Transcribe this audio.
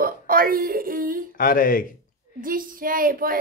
I. Arek. Dzisiaj.